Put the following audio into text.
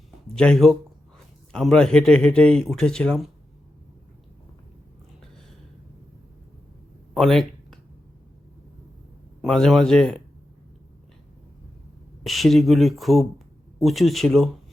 যাই হোক, আমরা হেঁটে হেঁটেই উঠেছিলাম। অনেক মাঝে মাঝে সিঁড়িগুলি খুব উঁচু ছিল।